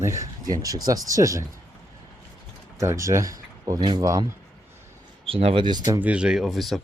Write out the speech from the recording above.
Większych zastrzeżeń. Także powiem Wam, że nawet jestem wyżej o wysokości.